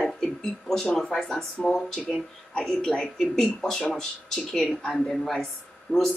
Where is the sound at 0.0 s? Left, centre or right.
Centre.